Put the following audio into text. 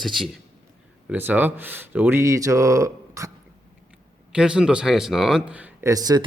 SG. 그래서 우리 저 결선도 상에서는 SD.